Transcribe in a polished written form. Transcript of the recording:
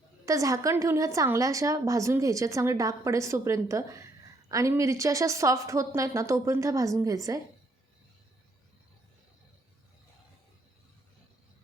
तर झाकण ठेवून ह्या चांगल्या अशा भाजून घ्यायच्या, चांगले डाग पडेस तोपर्यंत, आणि मिरच्या अशा सॉफ्ट होत नाहीत ना तोपर्यंत भाजून घ्यायचं आहे.